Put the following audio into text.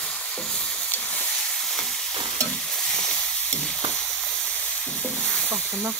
Qos no.